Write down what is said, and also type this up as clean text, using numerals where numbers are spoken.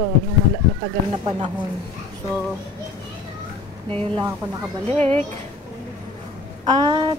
Nung matagal na panahon. So, ngayon lang ako nakabalik. At